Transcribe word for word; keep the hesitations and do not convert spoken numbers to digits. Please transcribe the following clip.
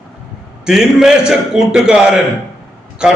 തീന്മേശ കൂട്ടുകാരൻ.